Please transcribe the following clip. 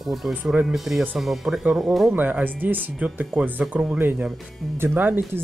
То есть у Redmi 3S оно ровное, а здесь идет такое с закруглением. Динамики.